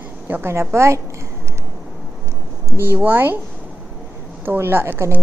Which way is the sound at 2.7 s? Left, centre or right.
Right.